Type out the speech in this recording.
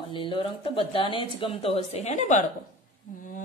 લીલો રંગ તો બધાને જ ગમતો હશે, હે ને બાળકો?